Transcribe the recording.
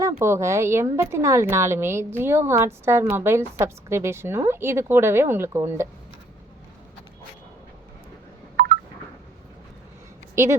போக 84 நாளுமே Jio Hotstar mobile சப்ஸ்கிரிப்ஷனும் இது கூடவே உங்களுக்கு உண்டு. இது.